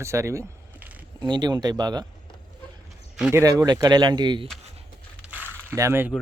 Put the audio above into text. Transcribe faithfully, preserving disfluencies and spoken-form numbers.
Sir ఇవి నీట్గా ఉంటాయి బాగా. ఇంటీరియర్ కూడా ఎక్కడ ఎలాంటి డ్యామేజ్ కూడా.